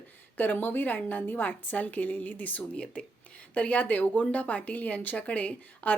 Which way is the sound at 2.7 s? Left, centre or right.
Centre.